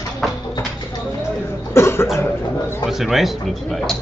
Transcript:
What the rest looks like.